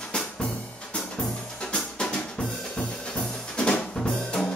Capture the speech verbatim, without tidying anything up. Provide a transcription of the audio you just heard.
(no speech)